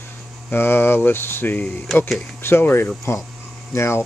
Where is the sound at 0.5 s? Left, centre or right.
Left.